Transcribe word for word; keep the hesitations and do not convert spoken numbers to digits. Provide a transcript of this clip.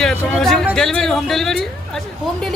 তোমার delivery, home delivery আছে? Home.